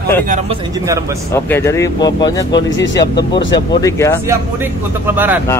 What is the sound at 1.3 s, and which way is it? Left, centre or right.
Speech, centre.